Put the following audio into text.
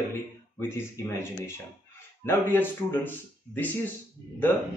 With his imagination. Now, dear students, this is the